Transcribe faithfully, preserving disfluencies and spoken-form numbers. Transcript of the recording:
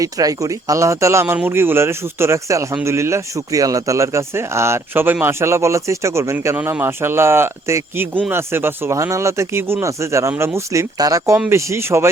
Try করি। আল্লাহ তাআলা আমার মুরগিগুলারে সুস্থ রাখছে, আলহামদুলিল্লাহ, শুক্রিয়া আল্লাহ তাআলার কাছে। আর সবাই মাশাআল্লাহ বলার চেষ্টা করবেন, কেননা মাশাআল্লাহতে কি গুণ আছে বা সুবহানাল্লাহতে কি গুণ আছে, যারা আমরা মুসলিম তারা কম বেশি সবাই।